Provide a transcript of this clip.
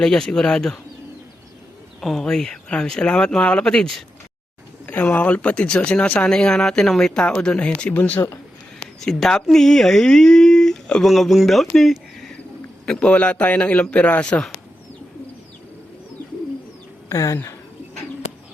Dyan, sigurado. Okay, maraming salamat mga kalapatids. Ayan mga kalapatids, so sinasanay nga natin ang may tao doon. Ayun si Bunso. Si Daphne, ay, abang-abang Daphne. Nagpawala tayo ng ilang piraso. Ayan.